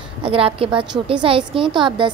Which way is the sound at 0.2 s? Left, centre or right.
Right.